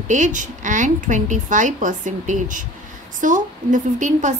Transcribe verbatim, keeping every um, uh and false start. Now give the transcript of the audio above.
And twenty five percentage. So இந்த fifteen.